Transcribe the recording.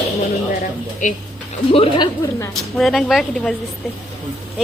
म्हणून जरा ए मुरगा पूर्ण. रंग बघा किती मस्त दिसते.